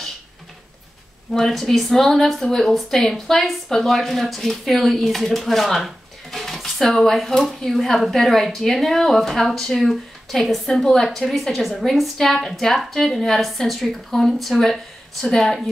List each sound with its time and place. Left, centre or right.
1.3 s speech: centre